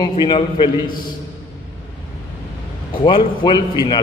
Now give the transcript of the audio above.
Un final feliz. ¿Cuál fue el final?